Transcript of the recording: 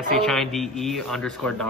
SHINDE_.